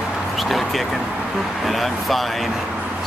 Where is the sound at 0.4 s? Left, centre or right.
Centre.